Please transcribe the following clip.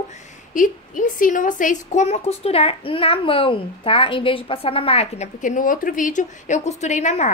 E ensino vocês como costurar na mão, tá? Em vez de passar na máquina, porque no outro vídeo eu costurei na máquina.